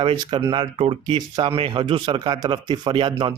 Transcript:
દસ્તાવેજ કરનાર ટોળકી સામે હજુ સરકાર તરફથી ફરિયાદ નોંધ.